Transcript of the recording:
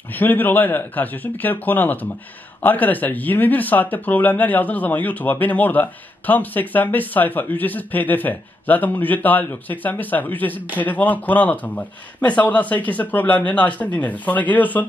Şöyle bir olayla karşılaşıyorsun. Bir kere konu anlatımı. Arkadaşlar 21 saatte problemler yazdığınız zaman YouTube'a benim orada tam 85 sayfa ücretsiz PDF. Zaten bunun ücretli hali yok. 85 sayfa ücretsiz bir PDF olan konu anlatımı var. Mesela oradan sayı kesir problemlerini açtın, dinledin. Sonra geliyorsun.